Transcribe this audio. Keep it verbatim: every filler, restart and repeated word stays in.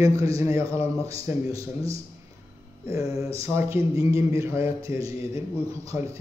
Migren krizine yakalanmak istemiyorsanız e, sakin, dingin bir hayat tercih edin. Uyku kalitesi.